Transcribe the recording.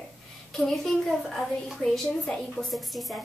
Can you think of other equations that equal 67?